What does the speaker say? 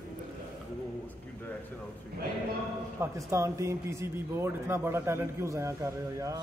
वो उसकी direction out. Pakistan team, PCB board, इतना बड़ा टैलेंट क्यों ज़ाया कर रहे हो यार?